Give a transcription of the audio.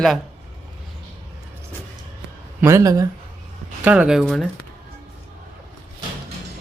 મને લગા, ક્યાં લગાવ્યું મને?